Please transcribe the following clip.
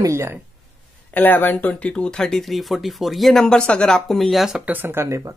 मिल जाए 11, 22, 33, 44, ये नंबर्स अगर आपको मिल जाए सब्ट्रैक्शन करने पर।